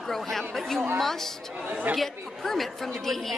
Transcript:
Grow hemp, but you must get a permit from the